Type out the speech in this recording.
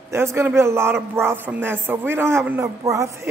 There's going to be a lot of broth from that. So if we don't have enough broth